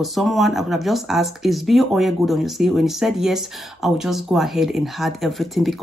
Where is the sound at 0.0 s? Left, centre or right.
Centre.